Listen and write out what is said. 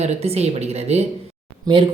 ரத்து செய்யப்படுகிறது. மேற்கு.